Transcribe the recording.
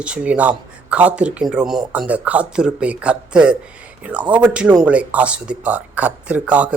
சொல்லி நாம் காத்திருக்கின்றோமோ அந்த காத்திருப்பை கர்த்தர் எல்லாவற்றிலும் உங்களை ஆஸ்வதிப்பார். கர்த்தருக்காக.